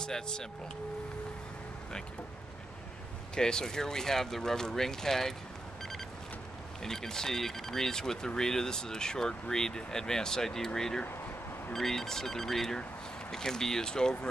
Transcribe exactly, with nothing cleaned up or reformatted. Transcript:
It's that simple. Thank you. Okay, so here we have the rubber ring tag, and you can see it reads with the reader. This is a short read Advanced I D reader. It reads to the reader. It can be used over